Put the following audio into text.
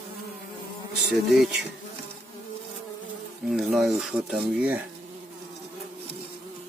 Сидить. Не знаю, що там є.